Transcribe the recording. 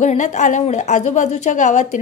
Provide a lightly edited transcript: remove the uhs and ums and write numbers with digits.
उघडण्यात आल्यामुळे आजूबाजूच्या गावातील.